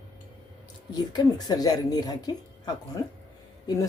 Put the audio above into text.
ಇದಕ್ಕೆ ಮಿಕ್ಸರ್ ಜಾರಿಗೆ ನೀರು ಹಾಕಿ ಹಾಕೋಣ. ಇನ್ನು.